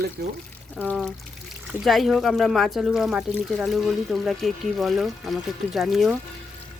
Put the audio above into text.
কেউ। তো যাই হোক, আমরা মাছ আলু বা মাটির নিচের আলু বলি, তোমরা কে কী বলো আমাকে একটু জানিও।